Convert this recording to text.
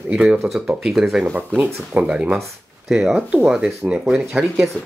いろいろとちょっとピークデザインのバッグに突っ込んであります。で、あとはですね、これね、キャリーケース。